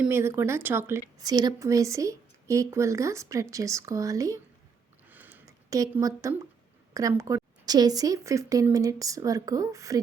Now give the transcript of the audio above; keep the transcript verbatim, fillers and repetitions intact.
మీద కూడా chocolate syrup వేసి ఈక్వల్గా స్ప్రెడ్ చేసుకోవాలి. కేక్ మొత్తం క్రమ్ కోట్ చేసి ఫిఫ్టీన్ మినిట్స్ వరకు ఫ్రిడ్జ్.